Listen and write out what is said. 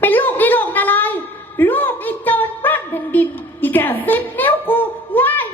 เป็นลูกดิลกนารายณ์ลูกไอ้โจรปล้นแผ่นดิน อีแก 10 นิ้วกูไหว้